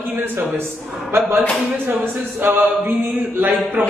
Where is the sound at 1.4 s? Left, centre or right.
Right.